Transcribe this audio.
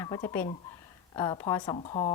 ก็จะเป็นพ2ค.